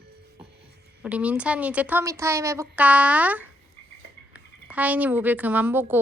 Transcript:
우리 민찬이 이제 tummy time 해볼까? 타이니 모빌 그만 보고.